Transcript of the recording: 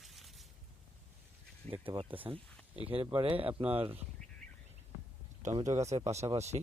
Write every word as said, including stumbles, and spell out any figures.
দেখতে পারতেছেন। এখানে পরে আপনার টমেটো গাছের পাশাপাশি।